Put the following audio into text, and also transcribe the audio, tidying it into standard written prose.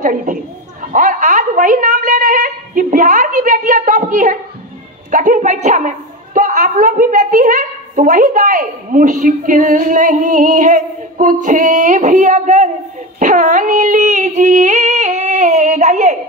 चढ़ी थी। और आज वही नाम ले रहे हैं कि बिहार की बेटियां टॉप की हैं कठिन परीक्षा में। तो आप लोग भी बेटी हैं तो वही गाए, मुश्किल नहीं है कुछ भी अगर ठान लीजिए, गाइए।